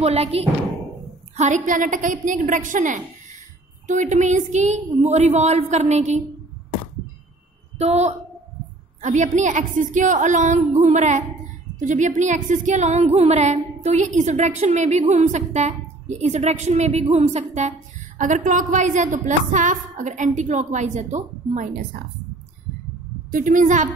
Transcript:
बोला कि हर एक प्लेनेट का अपनी एक डायरेक्शन है, तो it means कि रिवॉल्व करने की, तो अभी अपनी एक्सिस के अलोंग घूम रहा है, तो जब ये अपनी एक्सिस के अलोंग घूम रहा है तो ये इस डायरेक्शन में भी घूम सकता है, ये इस डायरेक्शन में भी घूम सकता है। अगर क्लॉकवाइज है तो प्लस हाफ, अगर एंटी क्लॉकवाइज है तो माइनस हाफ। तो it means आप।